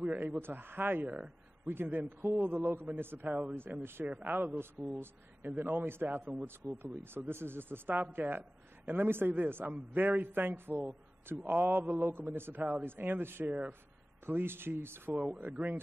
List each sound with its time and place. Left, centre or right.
0.0 s a man's voice: right
0.4 s speech: right
1.0 s a man's voice: centre
1.7 s a man's voice: right
4.8 s a man's voice: centre
5.5 s speech: right
6.6 s a man's voice: centre
7.0 s speech: right
13.5 s a man's voice: right
14.2 s speech: right
15.1 s a man's voice: right